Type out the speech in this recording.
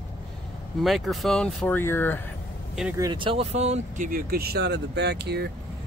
Microphone for your integrated telephone. Give you a good shot of the back here.